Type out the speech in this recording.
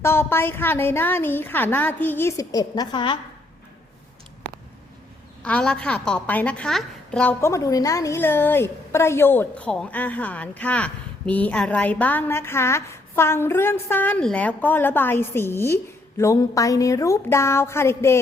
ต่อไปค่ะในหน้านี้ค่ะหน้าที่ 21 นะคะ เอาละค่ะต่อไปนะคะ เราก็มาดูในหน้านี้เลย ประโยชน์ของอาหารค่ะ มีอะไรบ้างนะคะ ฟังเรื่องสั้นแล้วก็ระบายสี ลงไปในรูปดาวค่ะเด็กๆ